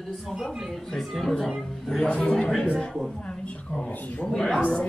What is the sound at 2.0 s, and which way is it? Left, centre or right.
Speech, centre.